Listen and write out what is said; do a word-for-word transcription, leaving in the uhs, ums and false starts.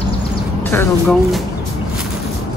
Turtle gone.